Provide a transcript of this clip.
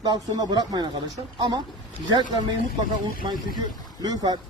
Aksiyonda bırakmayın arkadaşlar. Ama jerk vermeyi mutlaka unutmayın çünkü lüfer,